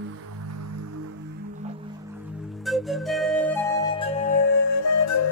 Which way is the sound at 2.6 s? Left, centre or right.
Centre.